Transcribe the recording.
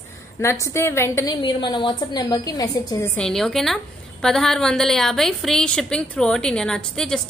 నచ్చితే వెంటనే మీరు మన వాట్సాప్ నెంబర్కి మెసేజ్ చేసేసేయండి, ఓకేనా? 1650, free shipping throughout India. నచ్చితే జస్ట్.